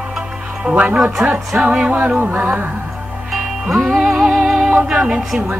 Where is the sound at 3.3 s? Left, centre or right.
Centre.